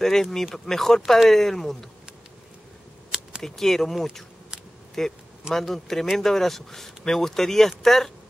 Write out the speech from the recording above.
Eres mi mejor padre del mundo. Te quiero mucho. Te mando un tremendo abrazo. Me gustaría estar.